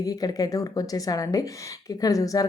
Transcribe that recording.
ఇక్కడికైతే ఉరికొచ్చేసాడండి. ఇక్కడ చూసారు.